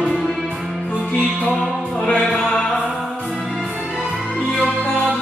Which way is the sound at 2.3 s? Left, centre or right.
Centre.